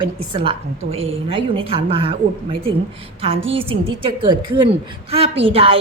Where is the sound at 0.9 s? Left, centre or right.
Right.